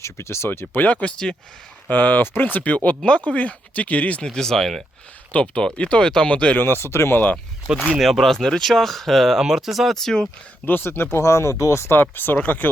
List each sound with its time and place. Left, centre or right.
0.0 s speech: left
1.0 s speech: centre
1.9 s speech: left
4.2 s speech: centre
5.3 s speech: left
6.6 s speech: left
7.9 s speech: centre
10.7 s speech: left
11.2 s speech: left
11.9 s speech: left